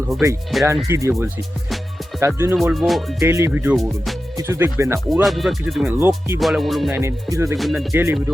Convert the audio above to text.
হবেই, গ্যারান্টি দিয়ে বলছি। তার জন্য বলবো ডেলি ভিডিও করুন, কিছু দেখবেন না, ওরা দুটো কিছু দেখবেন, লোক কি বলে বলুক না, কিছু দেখবেন না, ডেলি ভিডিও।